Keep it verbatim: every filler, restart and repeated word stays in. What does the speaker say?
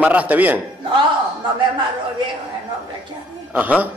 Amarraste bien? No, no me amarró bien el hombre aquí a mí. Ajá.